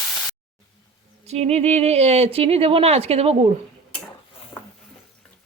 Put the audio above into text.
চিনি দিয়ে, চিনি দেবো না আজকে, দেবো গুড়।